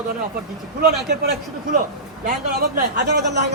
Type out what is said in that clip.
ধরনের অফার দিচ্ছি। খুলো না, একের পর এক শুধু খুলো, লেহেঙ্গার অভাব নাই, হাজার হাজার লেহেঙ্গা।